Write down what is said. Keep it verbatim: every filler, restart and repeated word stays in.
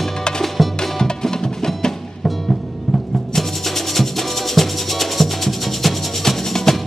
(no speech)